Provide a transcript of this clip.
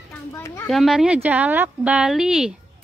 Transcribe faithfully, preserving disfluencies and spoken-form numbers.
Gambarnya. Gambarnya Jalak Bali.